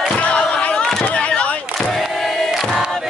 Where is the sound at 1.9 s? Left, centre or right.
Centre.